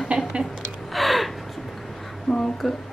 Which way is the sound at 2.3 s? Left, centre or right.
Centre.